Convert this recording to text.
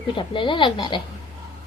पीठ आपल्याला लागणार आहे.